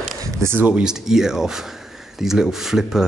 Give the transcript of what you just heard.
This is what we used to eat it off. These little flipper.